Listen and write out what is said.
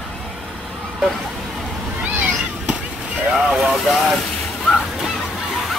Yeah, well done.